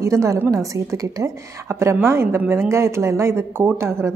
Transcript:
இருந்தாலும் நான் சேர்த்துக்கிட்டேன். அப்புறமா இந்த வெங்காயத்தில் எல்லாம் இது கோட் ஆகிறது.